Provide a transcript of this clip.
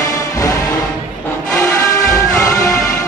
(no speech)